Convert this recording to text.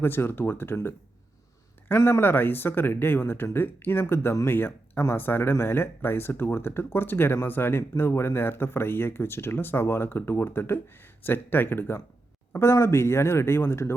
ചേർത്ത് കൊടുത്തിട്ടുണ്ട്. അങ്ങനെ നമ്മൾ ആ റൈസൊക്കെ റെഡിയായി വന്നിട്ടുണ്ട്. ഇനി നമുക്ക് ദം ചെയ്യാം. ആ മസാലയുടെ മേലെ റൈസ് ഇട്ട് കൊടുത്തിട്ട് കുറച്ച് ഗരം മസാലയും പിന്നെ അതുപോലെ നേരത്തെ ഫ്രൈ ആക്കി വെച്ചിട്ടുള്ള സവാളൊക്കെ ഇട്ട് കൊടുത്തിട്ട് സെറ്റാക്കി എടുക്കാം. അപ്പോൾ നമ്മളെ ബിരിയാണി റെഡിയായി വന്നിട്ടുണ്ട്.